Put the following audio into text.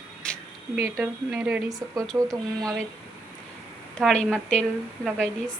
બેટરને ready શકો છો. તો હું હવે થાળીમાં તેલ લગાવી દઈશ.